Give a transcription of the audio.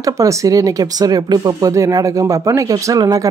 அப்புறம் சரி, இன்னைக்கு எபிசோட் எப்படி போகுது, என்ன நடக்கும் பார்ப்போம். இன்னைக்கு எபிசோட் என்ன.